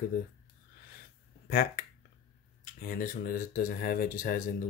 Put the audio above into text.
Of the pack. And this one doesn't have it, just has in the